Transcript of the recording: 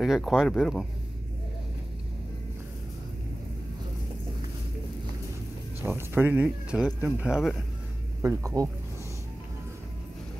They got quite a bit of them. So it's pretty neat to let them have it. Pretty cool.